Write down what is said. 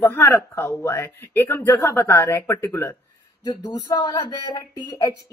वहां रखा हुआ है, एक हम जगह बता रहे हैं पर्टिकुलर। जो दूसरा वाला there है THERE,